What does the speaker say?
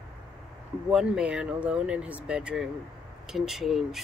One man alone in his bedroom can change